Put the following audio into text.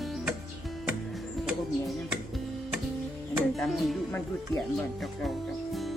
มันก็บ่เมียนะ อันนั้นตามมันอยู่มันอยู่เตียนบ่จอกจอกจอก